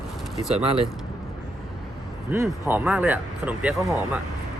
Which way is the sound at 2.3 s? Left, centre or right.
Centre.